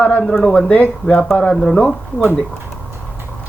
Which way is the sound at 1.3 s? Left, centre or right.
Centre.